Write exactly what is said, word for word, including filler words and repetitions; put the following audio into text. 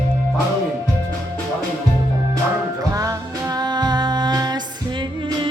발음이 발음이 발음이 좋아. 가슴.